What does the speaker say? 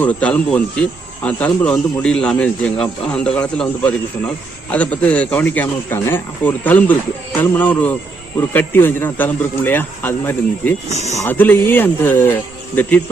ஒரு தழும்பு வந்துச்சு. அந்த தழும்புல வந்து முடி இல்லாமல் இருந்துச்சு. எங்கள் அப்பா அந்த காலத்தில் வந்து பார்த்தீங்கன்னு சொன்னால் அதை பற்றி கவனிக்காமல் விட்டாங்க. அப்போ ஒரு தழும்பு இருக்குது. தழும்புனா ஒரு ஒரு கட்டி வந்துச்சுன்னா தழும்பு இருக்கும் இல்லையா, அது மாதிரி இருந்துச்சு. அதுலேயே இந்த ட்ரீட்மெண்ட்.